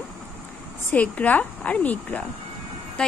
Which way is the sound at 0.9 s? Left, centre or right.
Left.